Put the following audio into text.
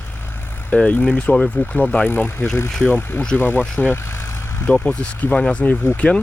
Innymi słowy włóknodajną, jeżeli się ją używa właśnie do pozyskiwania z niej włókien.